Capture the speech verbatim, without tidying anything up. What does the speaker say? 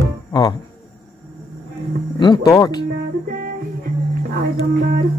Ó. Um toque.